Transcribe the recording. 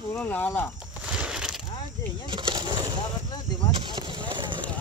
पूरा नाला। हाँ, जे।